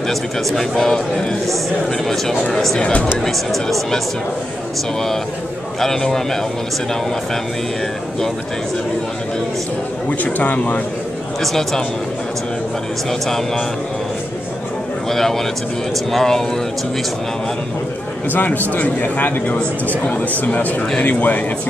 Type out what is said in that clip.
Just because spring ball is pretty much over. I still got 3 weeks into the semester. So I don't know where I'm at. I'm going to sit down with my family and go over things that we want to do. So, what's your timeline? It's no timeline. Like I tell everybody, it's no timeline. Whether I wanted to do it tomorrow or 2 weeks from now, I don't know. As I understood it, you had to go to school this semester anyway if you